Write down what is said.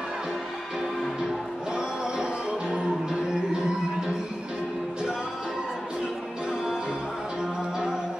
Oh, lay me down tonight.